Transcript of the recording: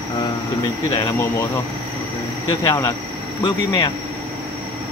Thì mình cứ để là M1 thôi. Tiếp theo là bước vĩ me.